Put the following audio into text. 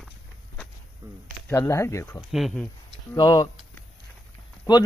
चल रहा है देखो। तो।